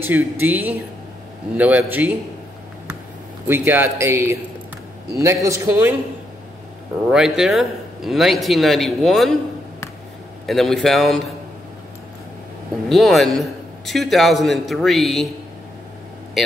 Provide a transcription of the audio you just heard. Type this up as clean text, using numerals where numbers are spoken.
2D, no FG. We got a necklace coin right there, 1991. And then we found one 2003. And